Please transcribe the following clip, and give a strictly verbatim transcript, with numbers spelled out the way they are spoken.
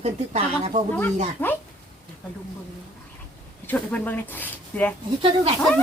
เพิ่นตึกป่านะพ่อผู้ดีนะ ไปลุงเบิ่ง ชดให้เพิ่นเบิ่งนี่เดี๋ยว เฮ็ดดูแบบ